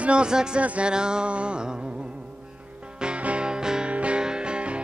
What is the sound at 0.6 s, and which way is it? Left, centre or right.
Music, right.